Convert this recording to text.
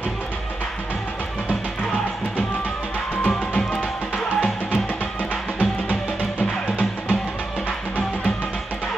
(no speech)